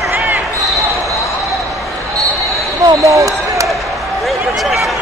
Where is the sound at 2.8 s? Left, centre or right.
Right.